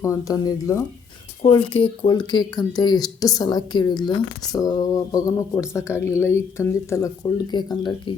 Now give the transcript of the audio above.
ಅಂತಂದಿದ್ಲು. Cold cake, cold cake ಅಂತ ಎಷ್ಟು ಸಲ ಕೇಳಿದ್ಲು. ಸೊ ಅವಾಗೂ ಕೊಡ್ಸೋಕ್ಕಾಗಲಿಲ್ಲ. ಈಗ ತಂದಿತ್ತಲ್ಲ ಕೋಲ್ಡ್ ಕೇಕ್ ಅಂದ್ರೆ.